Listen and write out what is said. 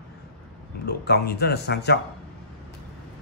Độ cong nhìn rất là sang trọng.